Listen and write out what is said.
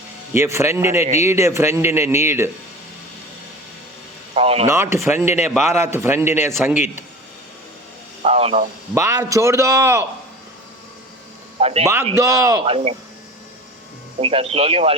A friend in a deed, a friend in a need. అవును. Not friend in a baraat, friend in a sangeet. అవును. Bar छोड़ दो. అదే. भाग दो. ఇంకా స్లోలీ.